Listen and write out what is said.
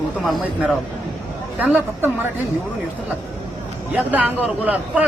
तुम्हाला माहित नाही राव. त्यांना फक्त मराठी निवडून येऊ लागतं. एकदा अंगावर गुलाल.